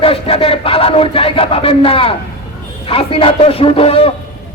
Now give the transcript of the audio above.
উপদেষ্টাদের পালানোর জায়গা পাবেন না। হাসিনা তো শুধু।